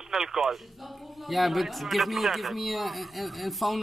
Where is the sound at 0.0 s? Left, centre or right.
Centre.